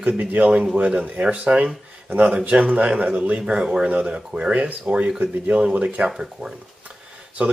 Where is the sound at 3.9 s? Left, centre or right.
Right.